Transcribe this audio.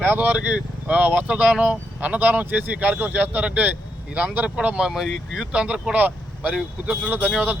పేదవారికి వస్త్రదానం, అన్నదానం చేసి కార్యక్రమం చేస్తారంటే వీరందరికీ కూడా ఈ యూత్ అందరికి కూడా మరి కృతజ్ఞతలు, ధన్యవాదాలు.